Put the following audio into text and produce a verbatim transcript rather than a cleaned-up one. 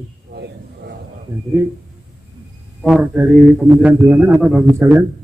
Ya, jadi core dari Kementerian B U M N apa, Bapak Ibu sekalian?